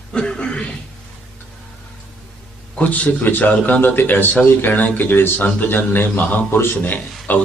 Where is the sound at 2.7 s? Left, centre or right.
Left.